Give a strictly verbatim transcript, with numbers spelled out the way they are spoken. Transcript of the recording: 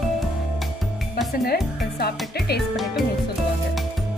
பசங்க இப்போ சாப்பிட்டுட்டு டேஸ்ட் பண்ணிட்டு உங்களுக்கு சொல்லுவாங்க.